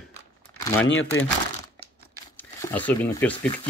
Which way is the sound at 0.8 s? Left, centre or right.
Left.